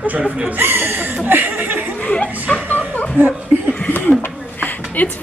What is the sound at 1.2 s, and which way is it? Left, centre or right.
Chuckle, right.